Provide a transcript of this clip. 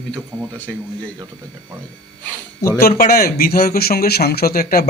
সীমিত ক্ষমতা, সেই অনুযায়ী যতটা যা করা যায়। উত্তরপাড়ায় বিধায়কের সঙ্গে সাংসদ একটা।